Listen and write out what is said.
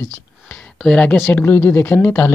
তো এর আগে সেটগুলো যদি দেখেননি তাহলে।